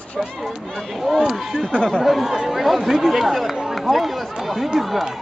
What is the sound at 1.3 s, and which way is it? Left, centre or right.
Speech, centre.